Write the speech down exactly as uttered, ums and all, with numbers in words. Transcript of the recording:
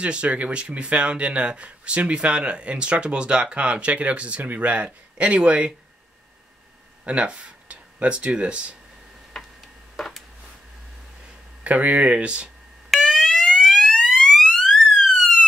Circuit, which can be found in uh, soon be found at Instructables dot com. Check it out because it's going to be rad. Anyway, enough. Let's do this. Cover your ears.